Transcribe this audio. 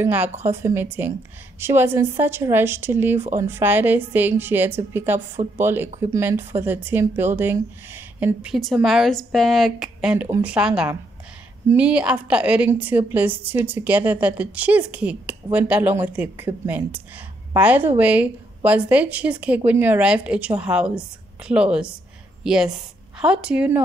Our coffee meeting. She was in such a rush to leave on Friday, saying she had to pick up football equipment for the team building in Pietermaritzburg and Umhlanga. Me, after adding 2 plus 2 together, that the cheesecake went along with the equipment. By the way, was there cheesecake when you arrived at your house? Close. Yes. How do you know?